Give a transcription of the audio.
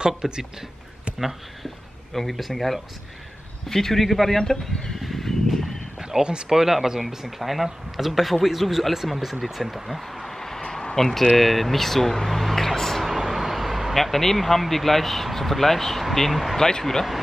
Cockpit sieht, na, irgendwie ein bisschen geil aus. Viertürige Variante. Hat auch einen Spoiler, aber so ein bisschen kleiner. Also bei VW ist sowieso alles immer ein bisschen dezenter, ne? Und nicht so krass. Ja, daneben haben wir gleich zum Vergleich den Dreitürer.